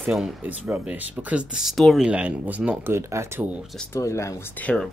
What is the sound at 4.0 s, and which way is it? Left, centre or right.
Speech, left.